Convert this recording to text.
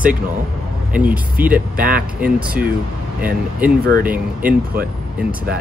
Signal, and you'd feed it back into an inverting input into that.